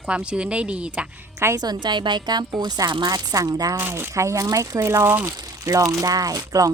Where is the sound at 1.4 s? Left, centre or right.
Right.